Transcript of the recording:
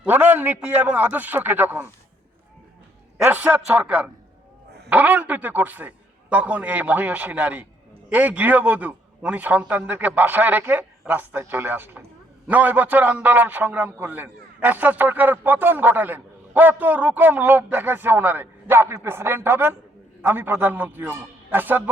ওনার নীতি এবং আদর্শকে যখন এরশাদ সরকার ভুলুণ্ঠিত করছে, তখন এই মহিষী নারী, এই গৃহবধূ, উনি সন্তানদেরকে বাসায় রেখে রাস্তায় চলে আসলেন। 9 বছর আন্দোলন সংগ্রাম করলেন, এরশাদ সরকারের পতন ঘটালেন। কত রকম লোভ দেখাইছে ওনারে যে আপনি প্রেসিডেন্ট হবেন, আমি প্রধানমন্ত্রী হব। এরশাদ।